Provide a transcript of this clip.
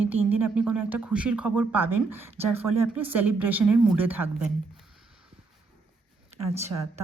3 দিন আপনি কোনো একটা খুশির খবর পাবেন, যার ফলে আপনি সেলিব্রেশনের মুডে থাকবেন। আচ্ছা।